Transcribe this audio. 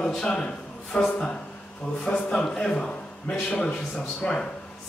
The channel for the first time ever, make sure that you subscribe.